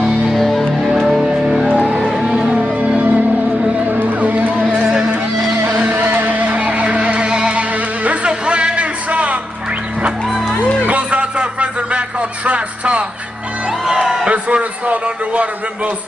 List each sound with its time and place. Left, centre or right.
0.4 s music: centre
0.9 s music: centre
3.0 s music: right
4.7 s music: centre
5.6 s music: right
10.9 s a sound: right
14.2 s a sound: right